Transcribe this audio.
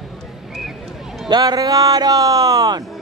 Largaron.